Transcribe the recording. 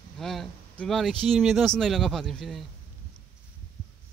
He. Dur ben 2.27 aslında ile kapatayım şimdi.